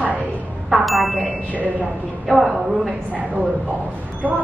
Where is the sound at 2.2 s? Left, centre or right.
Centre.